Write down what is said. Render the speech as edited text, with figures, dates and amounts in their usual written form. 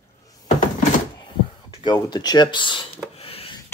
To go with the chips.